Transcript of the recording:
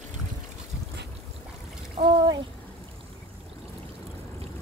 โอ้ย